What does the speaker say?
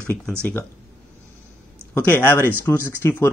ఫ్రీక్వెన్సీగా. Okay, average 264.